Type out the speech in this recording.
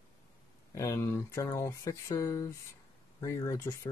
And general fixes, re-register.